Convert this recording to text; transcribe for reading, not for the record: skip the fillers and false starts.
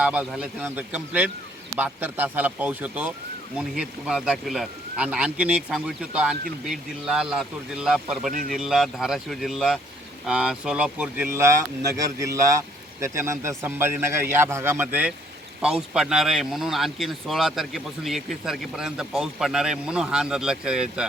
आभाळ झाल्याच्या नंतर कंप्लीट 72 तासाला पाऊस येतो, म्हणून हे तुम्हाला दाखवलं. आणि आणखीन एक सांगू इच्छितो, आणखीन बीड जिल्हा, लातूर जिल्हा, परभणी जिल्हा, धाराशिव जिल्हा, सोलापूर जिल्हा, नगर जिल्हा, त्याच्यानंतर संभाजीनगर या भागामध्ये पाऊस पडणार आहे. म्हणून आणखीन 16 तारखेपासून 21 तारखेपर्यंत पाऊस पडणार आहे, म्हणून हा अंदाज लक्षात घ्यायचा.